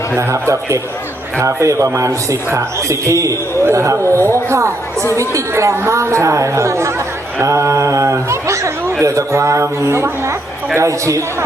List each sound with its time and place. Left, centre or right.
0.2 s a man's voice: right